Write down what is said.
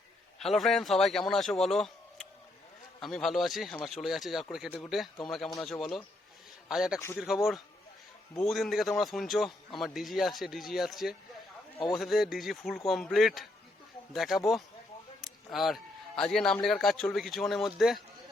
Hello friend, সবাই কেমন আছো বলো? আমি ভালো আছি, আমার চলে যাচ্ছে যা করে কেটে কুটে। তোমরা কেমন আছো বলো? আজ একটা খুশির খবর, বহুদিন থেকে তোমরা শুনছো আমার ডিজি আসছে, ডিজি আসছে। অবশেষে DG full complete দেখাবো। আর আজকে নাম লেখার কাজ চলবে কিছুক্ষণের মধ্যে।